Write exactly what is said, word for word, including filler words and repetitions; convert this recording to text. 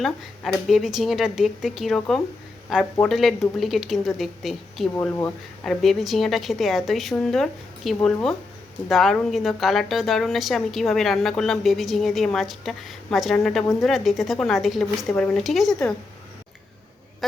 আর baby ঝিঙেটা দেখতে কীরকম, আর পটলের ডুপ্লিকেট কিন্তু দেখতে, কি বলবো। আর বেবি ঝিঙেটা খেতে এতই সুন্দর, কি বলবো, দারুণ কিন্তু, কালারটাও দারুণ আসে। আমি কিভাবে রান্না করলাম বেবি ঝিঙে দিয়ে মাছটা, মাছ রান্নাটা বন্ধুরা দেখতে থাকো, না দেখলে বুঝতে পারবে না, ঠিক আছে তো।